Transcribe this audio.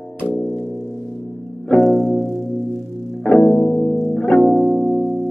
(no speech)